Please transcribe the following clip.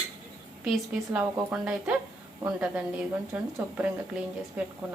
Piece పీసులు అవ్వకోకుండా అయితే ఉంటుందండి. ఇది కొంచెం శుభ్రంగా క్లీన్ చేసి పెట్టుకున్నాను.